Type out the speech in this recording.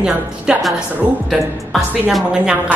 Yang tidak kalah seru dan pastinya mengenyangkan.